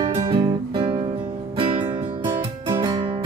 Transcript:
(no speech)